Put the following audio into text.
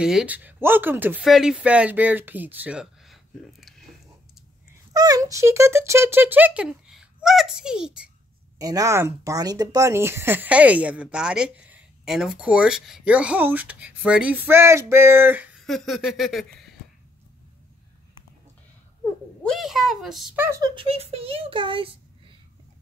Kids, welcome to Freddy Fazbear's Pizza. I'm Chica the Chicken. Let's eat. And I'm Bonnie the Bunny. Hey, everybody. And of course, your host, Freddy Fazbear. We have a special treat for you guys.